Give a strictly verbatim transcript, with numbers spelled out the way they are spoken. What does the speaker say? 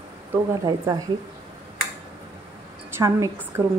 तो घालायचा आहे. छान मिक्स करून.